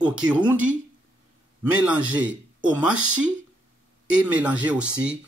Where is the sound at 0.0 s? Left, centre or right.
Centre.